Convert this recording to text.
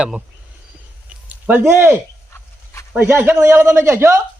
બલજી, પૈસા છે કે નહીં આલો તમે કહેજો.